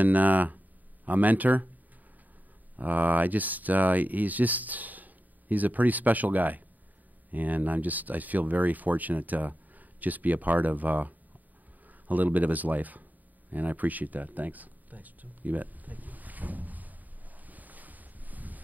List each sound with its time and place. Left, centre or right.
0.0 s speech: right
2.7 s speech: right
17.5 s boat: right